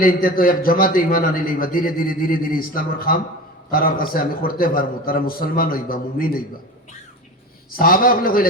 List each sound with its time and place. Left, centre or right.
0.0 s a man's voice: left
7.7 s a man's voice: left